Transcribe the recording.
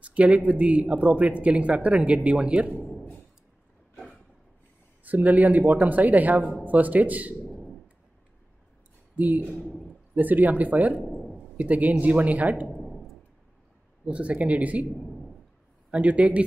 Scale it with the appropriate scaling factor and get D1 here. Similarly, on the bottom side, I have first stage, the residue amplifier with again G1A hat goes to second ADC, and you take the